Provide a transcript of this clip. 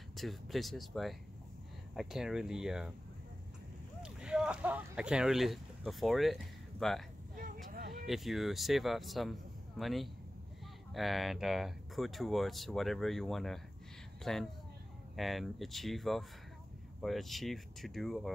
To places, but I can't really afford it. But if you save up some money and put towards whatever you want to plan and achieve of or achieve to do.